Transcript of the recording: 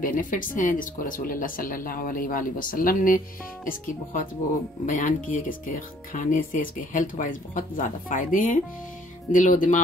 Benefits हैं, जिसको रसूलुल्लाह सल्लल्लाहु अलैहि वसल्लम ने इसकी बहुत वो बयान की है कि इसके खाने से इसके हेल्थ वाइज बहुत ज़्यादा फ़ायदे हैं। दिलो दिमाग।